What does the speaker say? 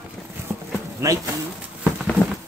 Nike.